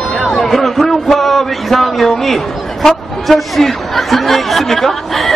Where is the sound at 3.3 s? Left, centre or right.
Centre.